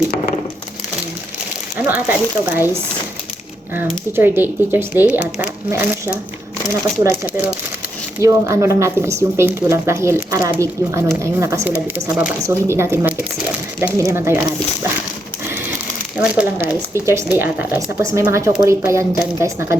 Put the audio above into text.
Ayan. Ano ata dito, guys? Teacher's Day ata. May ano siya. May nakasulat siya. Pero yung ano lang natin is yung thank you lang dahil Arabic yung ano niya, yung nakasulat dito sa baba. So, hindi natin mag-gets yan. Dahil hindi naman tayo Arabic ba? Ewan ko lang, guys. Teacher's Day ata, guys. Tapos may mga chocolate pa yan dyan, guys. Naka